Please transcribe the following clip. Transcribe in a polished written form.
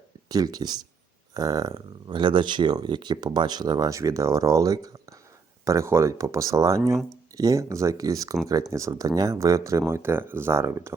Кількість глядачів, які побачили ваш відеоролик, переходить по посиланню, і за якісь конкретні завдання ви отримуєте заробіток.